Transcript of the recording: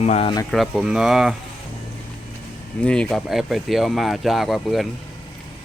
มานะครับผมเนาะ นี่ครับแอบไปเที่ยวมาจ้ากว่าเพื่อน